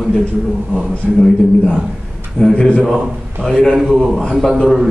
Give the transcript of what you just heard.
될 줄로 생각이 됩니다. 그래서 이런 그 한반도를.